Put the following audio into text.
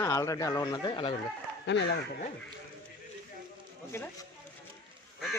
Already అలా ఉన్నది, అలాగే ఉంది. కానీ ఎలా ఉంటుందా? ఓకేనా?